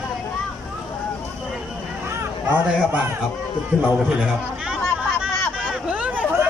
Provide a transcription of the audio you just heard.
เอาได้ครับมาครับขึ้นมาบนที่เลยครับ